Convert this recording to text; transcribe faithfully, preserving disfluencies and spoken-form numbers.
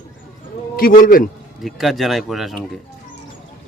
কি বলবেন? ধিক্কার জানাই প্রশাসনকে।